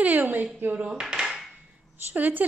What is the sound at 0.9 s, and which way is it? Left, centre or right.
Dishes, centre.